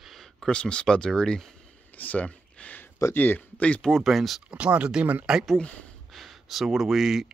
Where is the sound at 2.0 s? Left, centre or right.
Left.